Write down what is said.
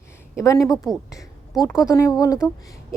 এবার নেব put. Put কত নেব বলো তো?